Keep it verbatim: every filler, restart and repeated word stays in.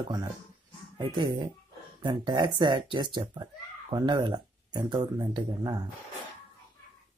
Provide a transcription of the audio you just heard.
కొన్నాడు. అయితే దాని ట్యాక్స్ యాడ్ చేసి చెప్పాలి. కొన్న వెల ఎంత అవుతుందంటే కన్నా.